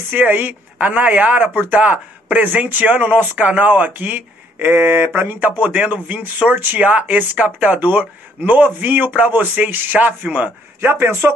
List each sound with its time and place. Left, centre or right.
0.1 s speech: right
10.8 s speech: right